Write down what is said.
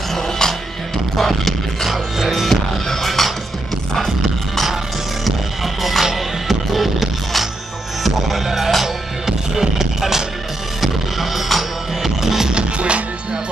Nobody in my party is.